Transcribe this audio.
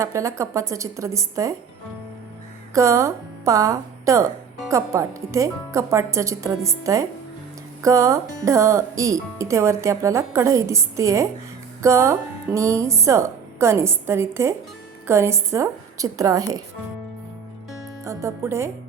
आपल्याला कपाचं चित्र दिसतंय. क पा ट कपाट, इथे कपाटचं चित्र दिसतंय. क ढ ई, इथे वरती आपल्याला कढई दिसतेय. क नि स कणीस, तर इथे कणीसचं चित्र आहे. आता पुढे.